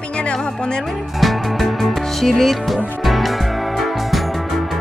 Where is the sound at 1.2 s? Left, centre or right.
Centre.